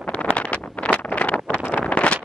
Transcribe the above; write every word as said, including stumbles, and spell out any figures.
(no speech)